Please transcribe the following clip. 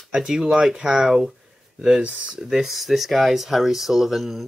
I do like how there's this guy's Harry Sullivan.